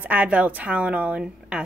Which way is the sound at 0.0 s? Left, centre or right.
Right.